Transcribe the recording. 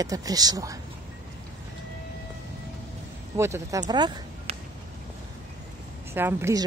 Это пришло. Вот этот овраг. Сейчас я вам ближе.